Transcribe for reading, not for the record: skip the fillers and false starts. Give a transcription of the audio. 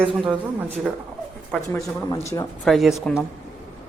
వేసుకున్న తర్వాత మంచిగా పచ్చిమిర్చి కూడా మంచిగా ఫ్రై చేసుకుందాం.